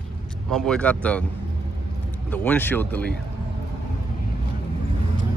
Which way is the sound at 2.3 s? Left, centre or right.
Centre.